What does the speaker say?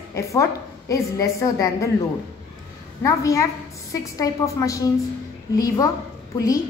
Effort is lesser than the load. Now we have six type of machines: lever, pulley,